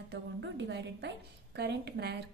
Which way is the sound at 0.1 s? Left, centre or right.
Right.